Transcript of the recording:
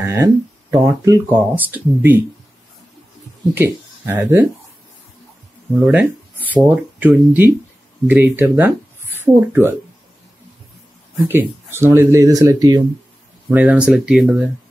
And total cost B. Okay, അതായത് നമ്മളിവിടെ 420 greater than 412. Okay, so നമ്മൾ ഇതിൽ ഏത് സെലക്ട് ചെയ്യും? നമ്മൾ ഏതാണ് സെലക്ട് ചെയ്യേണ്ടത്?